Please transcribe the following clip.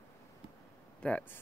That's